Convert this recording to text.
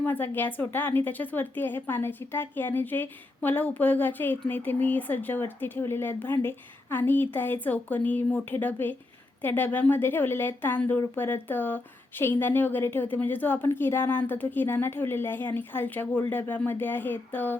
माझा गॅस होता आणि त्याच्याच वरती आहे पाण्याची टाकी आणि जे मला उपयोगाचे येत नाही ते मी सज्जावरती ठेवलेले आहेत भांडे. आणि इथं आहे चौकोनी मोठे डबे, त्या डब्यामध्ये ठेवलेले आहेत तांदूळ, परत शेंगदाणे वगैरे ठेवते, म्हणजे जो आपण किराणा आणतो तो किराणा ठेवलेला आहे. आणि खालच्या गोल डब्यामध्ये आहेत.